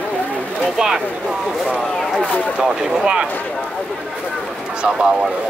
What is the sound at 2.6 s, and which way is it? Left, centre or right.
Speech, right.